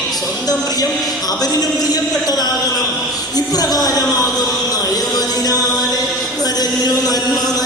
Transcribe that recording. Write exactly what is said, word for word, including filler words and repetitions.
സ്വന്തം പ്രിയം അവരിനും പ്രിയപ്പെട്ടതാകണം. ഇപ്രകാരമാകും നയമതിനാലെ നരഞ്ഞു നന്മ.